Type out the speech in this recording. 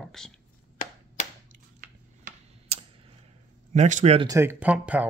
Next, we had to take pump power.